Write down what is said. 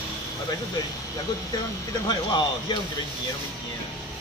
啊，卖足济，若阁这当看著我吼，遐拢一边钱的，拢免钱的。